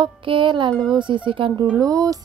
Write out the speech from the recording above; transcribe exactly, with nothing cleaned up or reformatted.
Oke, lalu sisihkan dulu.